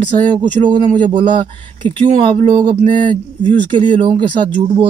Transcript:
आए और कुछ लोगों ने मुझे बोला कि क्यों आप लोग अपने व्यूज़ के लिए लोगों के साथ झूठ बोल।